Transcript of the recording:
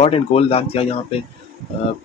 Important गोल दाग दिया यहाँ पे।